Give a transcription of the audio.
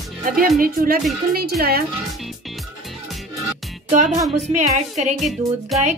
अभी हमने चूल्हा बिल्कुल नहीं जलाया। तो अब हम उसमें ऐड करेंगे दूध। गाय।